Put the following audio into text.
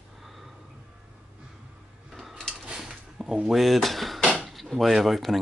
A weird way of opening.